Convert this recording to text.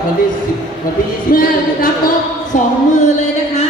วันที่ 10วันที่ 20 เมื่อรับก็สองมือเลยนะคะ